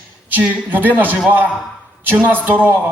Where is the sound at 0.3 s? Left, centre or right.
Right.